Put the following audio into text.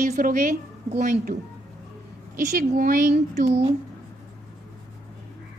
Use करोगे? Going to. Is she going to?